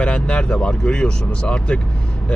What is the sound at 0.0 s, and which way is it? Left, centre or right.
Speech, centre.